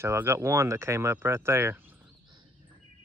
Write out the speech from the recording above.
So I got one that came up right there.